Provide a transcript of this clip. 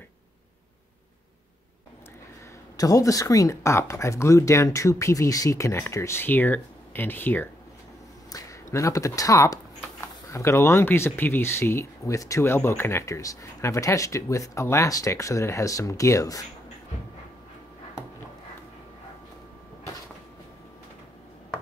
To hold the screen up, I've glued down two PVC connectors here and here. And then up at the top, I've got a long piece of PVC with two elbow connectors, and I've attached it with elastic so that it has some give.